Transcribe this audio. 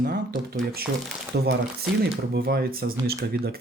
Тобто, якщо товар акційний, пробивається знижка від